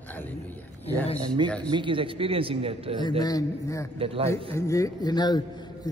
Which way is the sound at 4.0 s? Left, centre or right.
Centre.